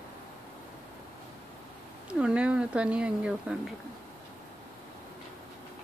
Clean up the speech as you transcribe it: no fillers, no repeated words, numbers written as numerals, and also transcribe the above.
ஒன்றே ஒன்று தனியாக இங்கே உட்காந்துருக்கு.